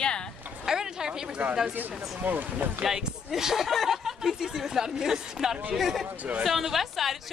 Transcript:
Yeah. I read entire papers thinking that was the entrance. Yikes. PCC was not amused. Not amused. So on the west side, it